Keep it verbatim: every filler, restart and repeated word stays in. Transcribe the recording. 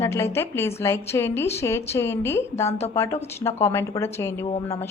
నట్లయితే please like చేయండి, share చేయండి, దాంతోపాటు ఒక చిన్న కామెంట్ కూడా చేయండి. ఓం నమ.